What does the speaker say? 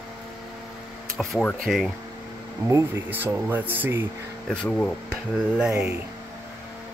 a 4K movie. So let's see if it will play.